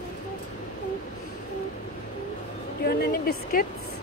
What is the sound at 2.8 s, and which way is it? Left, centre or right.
Speech, left.